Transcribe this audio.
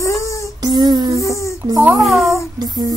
Bzz. Bzz.